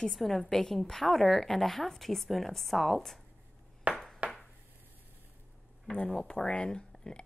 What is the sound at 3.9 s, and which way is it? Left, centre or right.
Ping, centre.